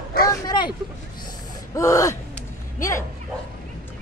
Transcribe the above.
Mire. Miren.